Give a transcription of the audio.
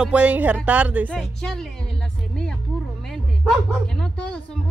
Lo puede injertar, dice. Echarle la semilla puramente, que no todos son.